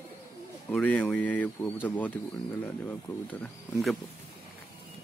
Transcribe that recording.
उड़ी हुई है। ये कबूतर बहुत ही उनका लाजवाब कबूतर है। उनके।